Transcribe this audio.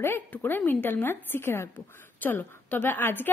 একটু করে mental math শিখে রাখবো। চলো তবে আজকে।